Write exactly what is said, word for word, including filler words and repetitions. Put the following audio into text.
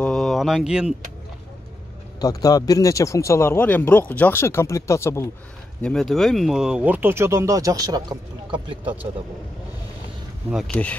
Анан кийин так, дагы бир нече функциялар бар эми, бирок жакшы комплектация бул, неме дебейм, орточодон да жакшыраак комплектацияда бул. Мынакей.